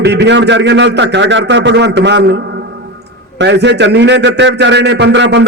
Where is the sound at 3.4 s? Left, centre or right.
Right.